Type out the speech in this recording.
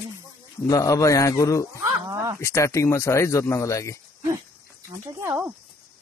ल अब यहाँ गोरु स्टार्टिङमा छ है जोत्नको लागि। हुन्छ क्या हो।